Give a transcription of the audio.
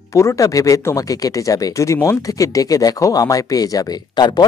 পুরোটা ভেবে তোমাকে কেটে যাবে, যদি মন থেকে ডেকে দেখো আমায় পেয়ে যাবে। তারপর।